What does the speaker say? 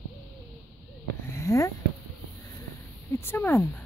Hè? Goed zo, man.